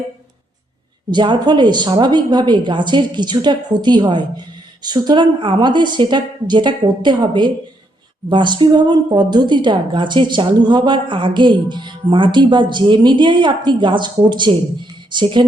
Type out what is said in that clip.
যার ফলে স্বাভাবিকভাবে গাছের কিছুটা ক্ষতি হয়। সুতরাং আমাদের সেটা যেটা করতে হবে, বাষ্পীভবন পদ্ধতিটা গাছে চালু হবার আগেই মাটি বা যে মিডিয়ায় আপনি গাছ করছেন সেখানে।